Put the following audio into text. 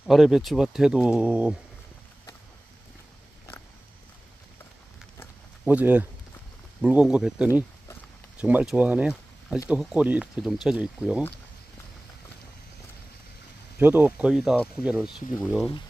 아래 배추밭에도 어제 물 공급했더니 정말 좋아하네요. 아직도 헛골이 이렇게 좀 젖어 있고요. 벼도 거의 다 고개를 숙이고요.